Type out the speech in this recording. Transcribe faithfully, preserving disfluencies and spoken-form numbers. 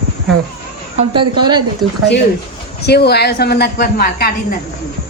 હા, આમ તારી ખવડાવી દે, તું ખાઈ. સેવું સેવું આવ્યો સમજ પર માર કાઢી નાખી.